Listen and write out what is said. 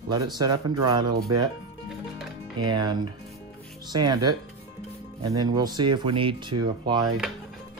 Let it set up and dry a little bit and sand it, and then we'll see if we need to apply